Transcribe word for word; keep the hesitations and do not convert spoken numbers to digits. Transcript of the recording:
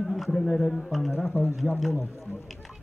Trenerem pan Rafał Jabłonowski.